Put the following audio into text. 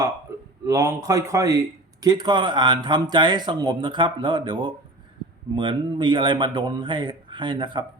ลองค่อยๆคิดก็อ่านทำใจให้สงบนะครับ แล้วเดี๋ยว เหมือนมีอะไรมาดลให้นะครับ